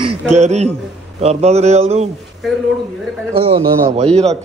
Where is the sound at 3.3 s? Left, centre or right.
Centre.